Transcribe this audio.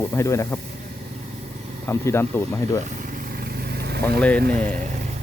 ดมาให้ด้วยนะครับ ทำที่ดันตูดมาให้ด้วย บางเลนเนี่ย